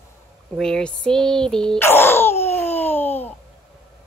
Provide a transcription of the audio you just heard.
Where's Sadie?